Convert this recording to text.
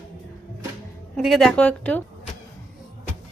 এদিকে দেখো একটু।